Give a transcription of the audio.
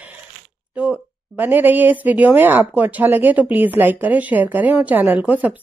तो बने रहिए इस वीडियो में। आपको अच्छा लगे तो प्लीज़ लाइक करें, शेयर करें और चैनल को सब्सक्राइब।